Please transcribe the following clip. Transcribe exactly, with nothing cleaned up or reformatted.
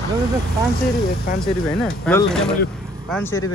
पाँच सय रुपियाँ, पाँच सय रुपियाँ होइन, पाँच सय रुपियाँ।